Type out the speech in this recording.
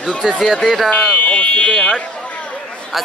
দুপচাঁচিয়াতে এটা অবস্থিত এই হাট।